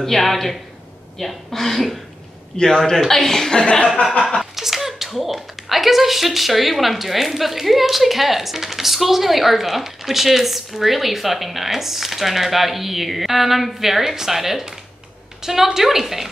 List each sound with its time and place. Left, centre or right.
0.0 s speech: centre
2.5 s a man's voice: left
4.4 s a woman's voice: centre